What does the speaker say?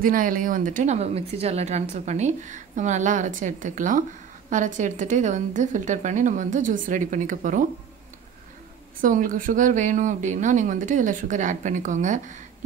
புதினா இலையும் வந்துட்டு நம்ம மிக்ஸி ஜாரில் ட்ரான்ஸ்ஃபர் பண்ணி நம்ம நல்லா அரைச்சி எடுத்துக்கலாம். அரைச்சி எடுத்துகிட்டு இதை வந்து ஃபில்டர் பண்ணி நம்ம வந்து ஜூஸ் ரெடி பண்ணிக்க போகிறோம். ஸோ உங்களுக்கு சுகர் வேணும் அப்படின்னா நீங்கள் வந்துட்டு இதில் சுகர் ஆட் பண்ணிக்கோங்க.